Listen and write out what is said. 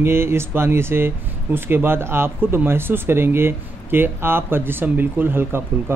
इस पानी से। उसके बाद आप खुद महसूस करेंगे कि आपका जिस्म बिल्कुल हल्का फुल्का।